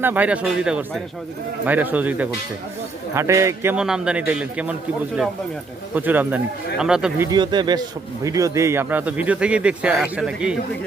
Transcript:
না ভাইরা সহযোগিতা করছে? ভাইরা সহযোগিতা করছে। হাটে কেমন আমদানি দেখলেন, কেমন কি বুঝলেন? প্রচুর আমদানি। আমরা তো ভিডিওতে বেশ ভিডিও দেই, আপনারা তো ভিডিও থেকেই দেখছে আসছে নাকি?